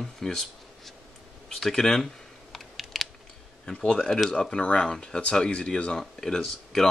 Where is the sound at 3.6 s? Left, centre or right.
Centre.